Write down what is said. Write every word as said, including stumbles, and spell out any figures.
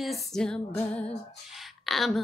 Mister, but I'm a